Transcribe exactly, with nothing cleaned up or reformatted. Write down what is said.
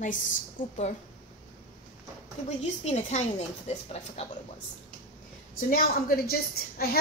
Nice scooper. It used to be an Italian name for this, but I forgot what it was. So now I'm gonna just, I have.